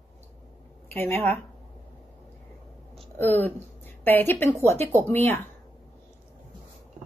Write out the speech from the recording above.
เห็นไหมคะ เออแต่ที่เป็นขวดที่กบมีอ่ะ